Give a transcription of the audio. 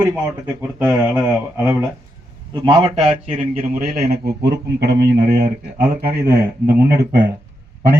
மாவட்டத்தை பொறுத்த அளவில் மாவட்ட ஆட்சியர் என்கிற முறையில் எனக்கு பொறுப்பும் கடமையும் நிறையா இருக்குது. அதற்காக இந்த முன்னெடுப்பை பனை.